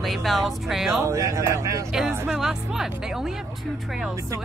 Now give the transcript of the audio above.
Leigh Bell's Trail. It is my last one. They only have 2 trails, so